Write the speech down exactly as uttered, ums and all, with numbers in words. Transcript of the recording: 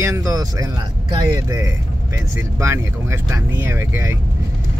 En las calles de Pensilvania con esta nieve que hay.